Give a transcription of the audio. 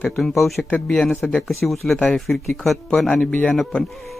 तुम्ही पाहू शकता बियाणं सध्या कशी उचलत आहे फिरकी, खत पण आणि बियाणं पण.